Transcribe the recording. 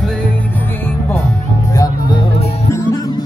Play the game, boy. Gotta love.